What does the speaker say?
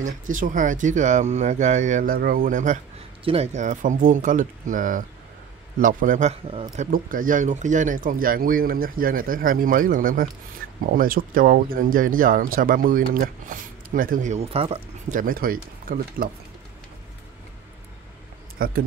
Chiếc số 2, chiếc gai Laro anh em ha. Chiếc này form vuông có lịch là lọc anh em ha, thép đúc cả dây luôn. Cái dây này còn dài nguyên anh em nhé, dây này tới 20 mấy lần anh em ha. Mẫu này xuất châu Âu cho nên dây nó dài lắm, size 30 anh em nha. Cái này thương hiệu của Pháp á, chạy máy thủy, có lịch lọc. Kinh.